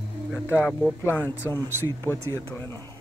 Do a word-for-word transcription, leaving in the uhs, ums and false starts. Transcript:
We talk about plant some sweet potato, you know.